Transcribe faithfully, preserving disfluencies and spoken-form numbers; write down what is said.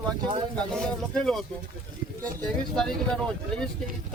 વાંચેલું, કાગળમાં લખેલું હતું કે ત્રેવીસ તારીખના રોજ, ત્રેવીસ કે.